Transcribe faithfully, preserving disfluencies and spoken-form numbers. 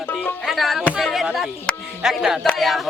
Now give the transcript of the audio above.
একটা বাতি, একটা দয়া।